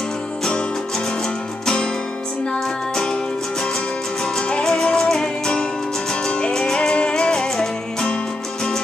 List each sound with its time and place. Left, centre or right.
4.2 s music: centre